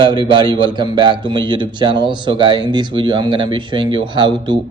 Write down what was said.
Everybody, welcome back to my YouTube channel. So guys, in this video I'm gonna be showing you how to